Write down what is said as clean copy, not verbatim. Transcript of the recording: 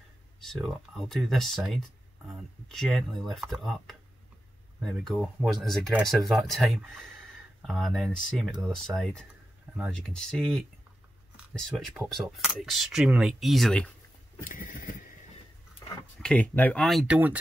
So I'll do this side and gently lift it up. There we go, wasn't as aggressive that time. And then same at the other side, and as you can see, the switch pops up extremely easily. Okay, now I don't